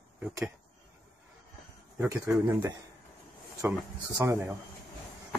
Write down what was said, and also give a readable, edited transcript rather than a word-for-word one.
이렇게 되어 있는데 좀 수상하네요.